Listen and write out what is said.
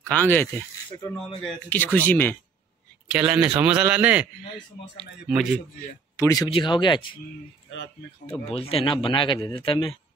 कहाँ गए थे? सेक्टर 9 में गए थे। किस खुशी में? क्या लाने? समोसा लाने? नहीं, समोसा नहीं, मुझे पूरी सब्जी खाओगे आज? रात में खाऊंगा। तो बोलते ना, बना के दे देता मैं।